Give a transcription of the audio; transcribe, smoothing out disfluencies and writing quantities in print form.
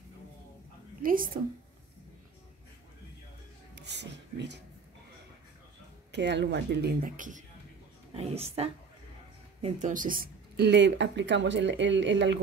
Listo. Sí, miren. Queda lo más de linda aquí. Ahí está. Entonces le aplicamos el algodón.